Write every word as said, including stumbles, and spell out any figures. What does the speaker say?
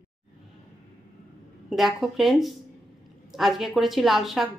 দেখো ফ্রেন্ডস, আজকে করেছি লাল শাক।